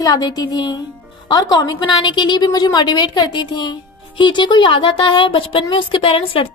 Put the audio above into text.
खिला देती थी और कॉमिक बनाने के लिए भी मुझे मोटिवेट करती थी। हीचे को याद आता है बचपन में उसके पेरेंट्स लड़ते।